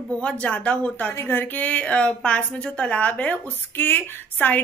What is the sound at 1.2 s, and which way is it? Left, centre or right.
Speech, left.